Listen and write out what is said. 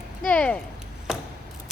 네.